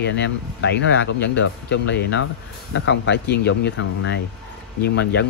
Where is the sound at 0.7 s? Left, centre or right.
Left.